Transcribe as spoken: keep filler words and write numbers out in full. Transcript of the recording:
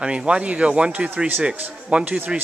I mean, why do you go one, two, three, six, one, two, three,